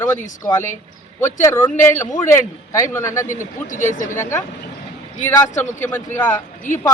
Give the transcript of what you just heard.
చొరవ తీసుకోవాలి. వచ్చే 2 ఏళ్ళు 3 ఏళ్ళు టైంలోనన్నా దీన్ని పూర్తి చేసే విధంగా ఈ రాష్ట్ర ముఖ్యమంత్రిగా ఈ